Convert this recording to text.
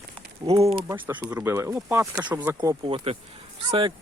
О, бачите, що зробили? Лопатка, щоб закопувати. Все як